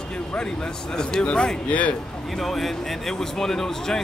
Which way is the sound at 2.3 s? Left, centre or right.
Centre.